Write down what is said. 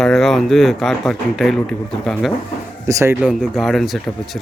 அழகாக வந்து car parking tail ஒட்டி கொடுத்துருக்காங்க. இந்த சைடில் வந்து கார்டன் செட்டப் வச்சுருக்காங்க.